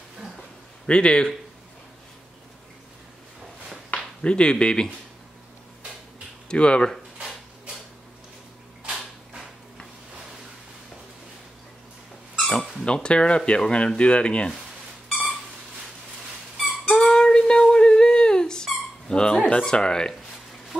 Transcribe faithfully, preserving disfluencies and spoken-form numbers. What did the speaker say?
Redo. Redo, baby. Do over. Don't, don't tear it up yet. We're gonna do that again. I already know what it is. Well, What's this? That's all right.